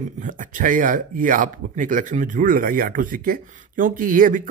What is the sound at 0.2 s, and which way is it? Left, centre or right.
A man's voice, right.